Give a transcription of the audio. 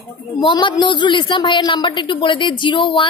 মোহাম্মদ নজরুল ইসলাম ভাইয়ের নাম্বারটা একটু বলে দিই, 01।